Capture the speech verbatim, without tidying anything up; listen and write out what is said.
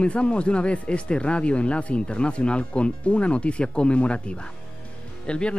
Comenzamos de una vez este radio enlace internacional con una noticia conmemorativa. El viernes.